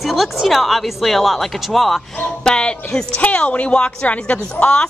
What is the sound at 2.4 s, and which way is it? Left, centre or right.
Speech, centre.